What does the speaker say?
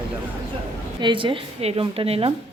এই যে এই রুমটা নিলাম।